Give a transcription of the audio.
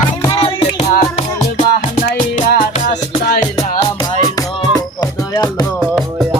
আমারে পাগল বানাইয়া রাস্তায় নামাইলো, ও দয়ালো।